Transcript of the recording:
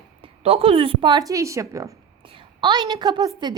900 parça iş yapıyor. Aynı kapasitede.